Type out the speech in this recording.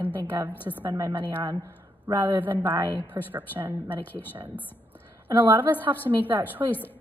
Think of to spend my money on rather than buy prescription medications. And a lot of us have to make that choice.